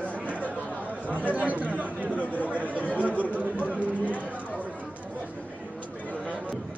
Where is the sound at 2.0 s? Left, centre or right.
Left.